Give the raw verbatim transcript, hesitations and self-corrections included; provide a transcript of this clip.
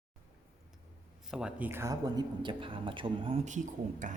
สวัสดีครับ วันนี้ผมจะพามาชมห้องที่โครงการ